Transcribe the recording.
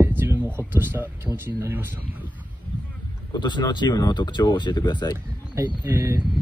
自分もほっとした気持ちになりました。今年のチームの特徴を教えてください。はい、